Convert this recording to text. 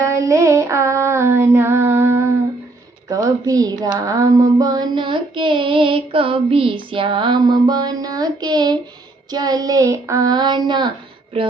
चले आना. कभी राम बन के, कभी श्याम बन के चले आना.